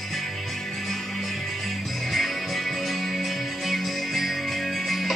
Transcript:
(no speech)